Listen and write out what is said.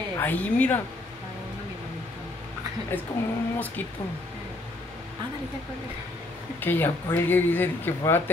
Ahí, mira. Es como un mosquito. Ándale, ya cuelgue. Que ya cuelgue, dice que fue a.